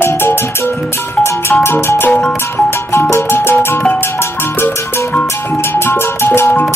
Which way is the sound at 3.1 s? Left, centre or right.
Left.